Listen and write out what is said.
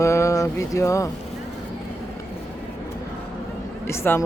Video İstanbul.